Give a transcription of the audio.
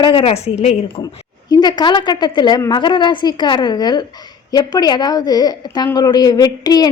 கடகராசியில் இருக்கும். இந்த காலகட்டத்தில் மகர ராசிக்காரர்கள் எப்படி, அதாவது தங்களுடைய வெற்றியை